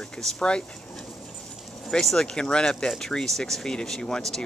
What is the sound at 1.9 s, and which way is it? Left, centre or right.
Speech, centre.